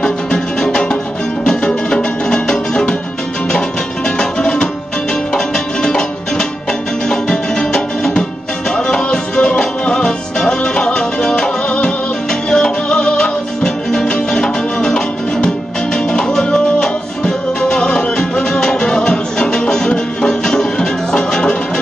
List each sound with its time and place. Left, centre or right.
0.0 s music: centre
4.2 s music: centre